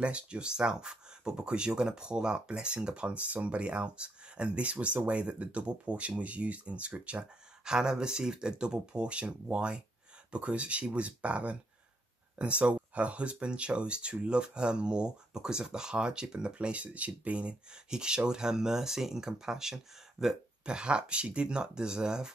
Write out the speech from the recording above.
Blessed yourself, but because you're going to pour out blessing upon somebody else. And this was the way that the double portion was used in scripture. Hannah received a double portion. Why? Because she was barren. And so her husband chose to love her more because of the hardship and the place that she'd been in. He showed her mercy and compassion that perhaps she did not deserve.